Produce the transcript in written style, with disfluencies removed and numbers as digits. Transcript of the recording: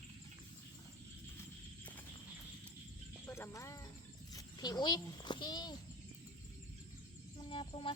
เบิดละมา พี่ อุ้ย พี่ มันงับลงมา